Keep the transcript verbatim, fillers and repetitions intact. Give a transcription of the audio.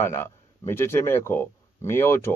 Mitetemeko, mioto.